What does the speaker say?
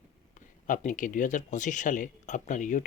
আপনি কি 2025 সালে আপনার ইউটিউব